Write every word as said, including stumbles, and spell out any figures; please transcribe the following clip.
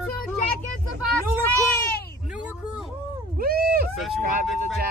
To Jackets of All New recruit. New recruit. Woo! Subscribe to the Jack.